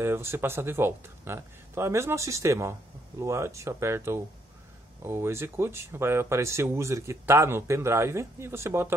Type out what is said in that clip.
Você passar de volta, né? Então é o mesmo sistema, ó. Load, aperta o execute, vai aparecer o user que está no pendrive e você bota.